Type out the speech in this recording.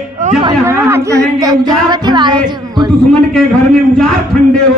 जब यहाँ हम कहेंगे उजार खंडे तो दुश्मन के घर में उजार खंडे।